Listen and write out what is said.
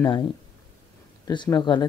9। तो इसमें गलत।